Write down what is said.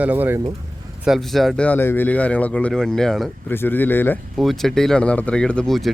വില പറയുന്നു. Self start, alloy കാര്യങ്ങളൊക്കെ ഉള്ളൊരു വണ്ടിയാണ്. തൃശ്ശൂർ ജില്ലയിലെ പൂച്ചട്ടിയിലാണ്, നടത്തറയ്ക്കടുത്ത് പൂച്ചട്ടി.